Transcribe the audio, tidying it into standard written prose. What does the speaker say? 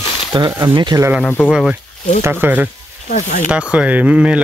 တၢ်အမ့ၢ်ခဲလၢာ်လီၤနီၤ ပုၢ်ဝဲၢ်ဝဲ, တၢ်ဃၢၤ, တၢ်ဃၢၤမ့ၢ်လ